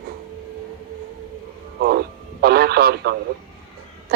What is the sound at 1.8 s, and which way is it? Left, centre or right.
A man's voice, right.